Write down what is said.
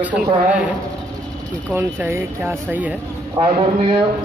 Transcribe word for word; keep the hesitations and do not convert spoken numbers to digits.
कर रहे हैं कि कौन चाहिए, क्या सही है। आदरणीय।